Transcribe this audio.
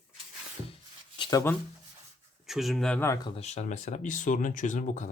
Kitabın çözümlerinde arkadaşlar mesela bir sorunun çözümü bu kadar.